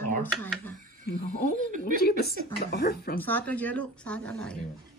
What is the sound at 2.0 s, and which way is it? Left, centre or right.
Speech, left.